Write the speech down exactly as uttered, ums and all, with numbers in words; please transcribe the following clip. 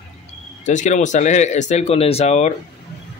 Entonces quiero mostrarles, este es el condensador.